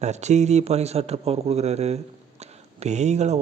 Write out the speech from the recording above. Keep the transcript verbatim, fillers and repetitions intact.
நற்செய்தியை பறைசாற்ற பவர் கொடுக்குறாரு, பேய்களை.